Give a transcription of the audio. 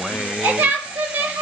Way.